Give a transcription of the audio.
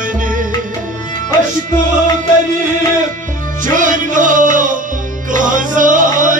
Aşkı tarif çölno kazani.